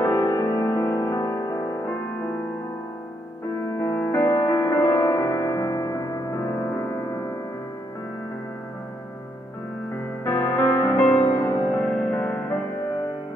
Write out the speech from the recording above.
(no speech)